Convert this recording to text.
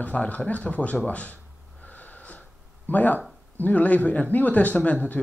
Rechtvaardige rechter voor ze was. Maar ja, nu leven we in het Nieuwe Testament natuurlijk.